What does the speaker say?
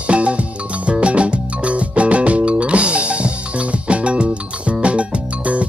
(no speech)